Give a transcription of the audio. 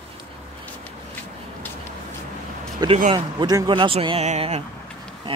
We're doing good now, so yeah.